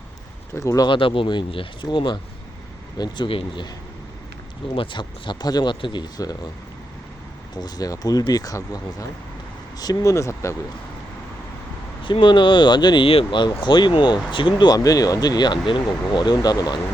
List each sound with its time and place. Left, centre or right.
0.5 s speech: left
0.9 s speech: left
4.8 s speech: left
5.8 s speech: left
7.5 s speech: left
12.0 s speech: left